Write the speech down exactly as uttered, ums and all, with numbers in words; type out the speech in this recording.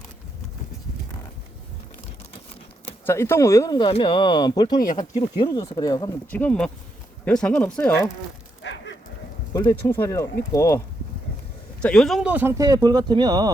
자, 이 통은 왜 그런가 하면 벌통이 약간 뒤로 기울어져서 그래요. 그럼 지금 뭐 별 상관없어요. 벌들 청소하리라고 믿고. 자, 요 정도 상태의 벌 같으면.